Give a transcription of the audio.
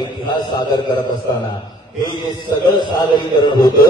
इतिहास सादर करत असताना हे जे सगळं सादरीकरण होतं.